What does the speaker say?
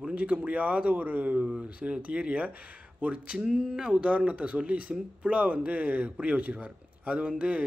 புரிஞ்சிக்க முடியாத ஒரு தியரியை ஒரு சின்ன உதாரணத்தை சொல்லி சிம்பிளாக வந்து புரிய வச்சிருவார். அது வந்து.